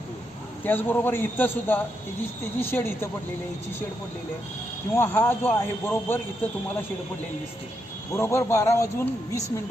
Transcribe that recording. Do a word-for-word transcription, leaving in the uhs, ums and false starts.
त्याचबरोबर इथं सुद्धा त्याची त्याची शेड इथं पडलेली आहे, याची शेड पडलेली आहे किंवा हा जो आहे बरोबर इथं तुम्हाला शेड पडलेली दिसते. बरोबर बारा वाजून वीस मिनिटां.